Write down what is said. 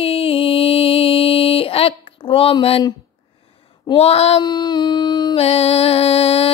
أكرمن. وأما.